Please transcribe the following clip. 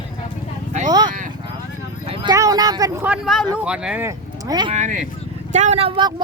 โอ้ เจ้าน่ะเป็นคนเว้าลูก ก่อนไหนนี่ มานี่ เจ้าน่ะบอก